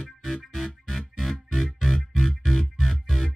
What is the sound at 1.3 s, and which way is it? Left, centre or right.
Music, centre.